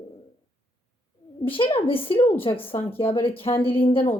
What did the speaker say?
Bir şeyler vesile olacak sanki ya, böyle kendiliğinden olacak.